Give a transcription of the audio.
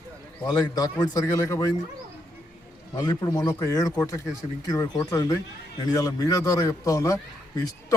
వాళ్ళకి డాక్యుమెంట్ సరిగా లేకపోయింది. మళ్ళీ ఇప్పుడు మొన్న ఒక 7 కోట్లకి వేసి ఇంక 20 కోట్లు ఉన్నాయి. నేను ఇలా మీడియా ద్వారా చెప్తా ఉన్నా, మీ ఇష్టం.